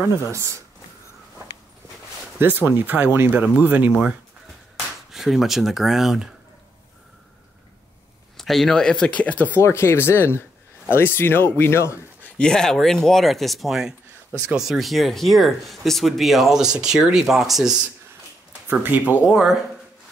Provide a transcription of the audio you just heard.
Front of us. This one you probably won't even be able to move anymore. It's pretty much in the ground. Hey, you know, if the floor caves in, at least we know. Yeah, we're in water at this point. Let's go through here. Here, this would be all the security boxes for people, or